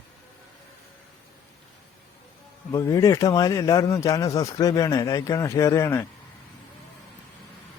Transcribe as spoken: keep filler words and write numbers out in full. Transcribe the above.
അപ്പോൾ വീഡിയോ ഇഷ്ടമായാൽ എല്ലാവരും ചാനൽ സബ്സ്ക്രൈബ് ചെയ്യണേ, ലൈക്ക് ചെയ്യണേ, ഷെയർ ചെയ്യണേ.